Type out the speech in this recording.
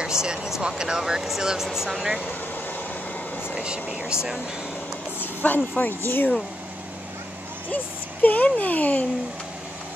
Here soon. He's walking over because he lives in Sumner. So he should be here soon. It's fun for you. He's spinning.